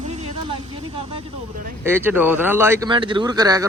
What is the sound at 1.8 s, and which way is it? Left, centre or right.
Speech, centre.